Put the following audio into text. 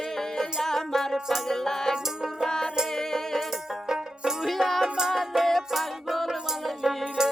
আমার পাগলা গুড়া রে, তুই আমারে পাগল বানালি রে।